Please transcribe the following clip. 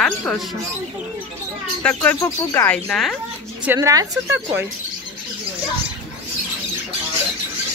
Антоша? Такой попугай, да? Тебе нравится такой?